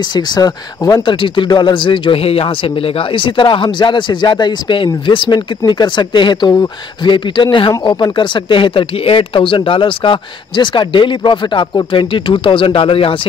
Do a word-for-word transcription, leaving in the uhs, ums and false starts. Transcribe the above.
Six one thirty three dollars जो है यहाँ से मिलेगा। इसी तरह हम ज़्यादा से ज़्यादा इस पे इन्वेस्टमेंट कितनी कर सकते हैं, तो V I P ten हम ओपन कर सकते हैं thirty eight thousand dollars का, जिसका डेली प्रॉफिट आपको twenty two thousand dollar यहाँ से।